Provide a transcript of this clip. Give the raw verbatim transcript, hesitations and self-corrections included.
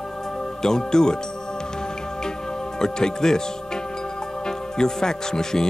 Don't do it. Or take this. Your fax machine.